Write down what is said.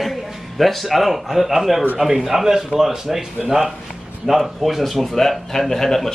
That's, I've never, I mean, I've messed with a lot of snakes, but not a poisonous one for that. Hadn't had that much.